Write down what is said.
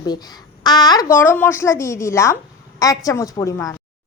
আর গরম মশলা দিয়ে দিলাম 1 চামচ পরিমাণ।